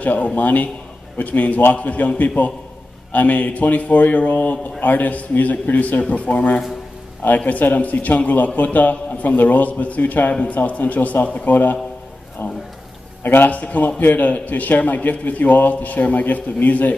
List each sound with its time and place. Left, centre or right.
0.0 s a man's voice: left
13.2 s a man's voice: left